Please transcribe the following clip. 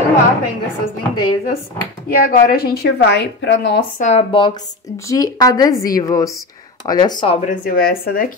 Continuar vendo essas lindezas. E agora a gente vai pra nossa box de adesivos. Olha só, Brasil, essa daqui.